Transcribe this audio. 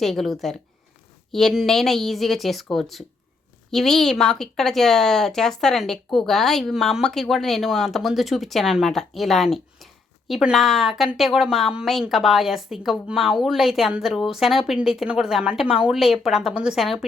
చేయగలుగుతారు. ఎన్నైనా ఈజీగా చేసుకోవచ్చు. ఇవి మాకు ఇక్కడ చేస్తారండి ఎక్కువగా. ఇవి మా అమ్మకి కూడా నేను అంతకుముందు చూపించాను అనమాట ఇలా అని. ఇప్పుడు నాకంటే కూడా మా అమ్మాయి ఇంకా బాగా చేస్తుంది. ఇంకా మా ఊళ్ళో అయితే అందరూ శనగపిండి తినకూడదు అంటే మా ఊళ్ళో ఎప్పుడు అంతకుముందు శనగపిండి.